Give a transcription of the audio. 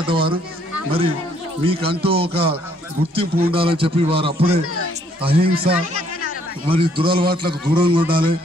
వారు మరి మీకంటూ ఒక గుర్తింపు ఉండాలని చెప్పి వారు అప్పుడే అహింస మరి దురలవాట్లకు దూరంగా ఉండాలి.